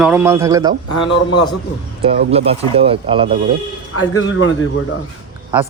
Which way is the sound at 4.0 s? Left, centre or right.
Left.